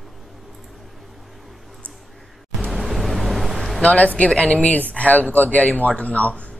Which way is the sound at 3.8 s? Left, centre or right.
Left.